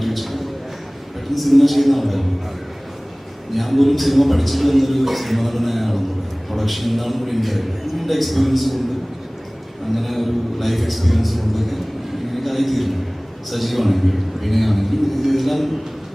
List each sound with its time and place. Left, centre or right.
0.0 s a sound: centre
1.3 s a man's voice: centre
3.5 s a man's voice: centre
9.9 s a man's voice: centre